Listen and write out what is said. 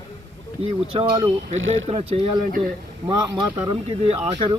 ఈ ఉత్సవాలు పెద్ద ఎత్తున చేయాలంటే మా తరంకి ఇది ఆఖరు.